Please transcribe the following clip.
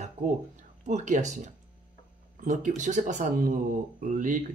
A cor, porque assim, ó, se você passar no líquido.